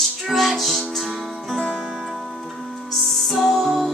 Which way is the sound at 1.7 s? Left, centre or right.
Right.